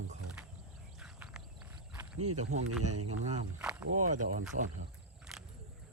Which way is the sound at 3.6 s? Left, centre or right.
Centre.